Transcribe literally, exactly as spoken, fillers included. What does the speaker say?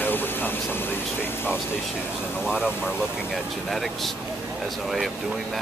Overcome some of these feed cost issues, and a lot of them are looking at genetics as a way of doing that.